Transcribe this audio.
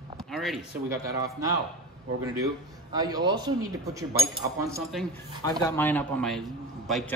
Alrighty, so we got that off. Now, what we're gonna do, you'll also need to put your bike up on something. I've got mine up on my bike.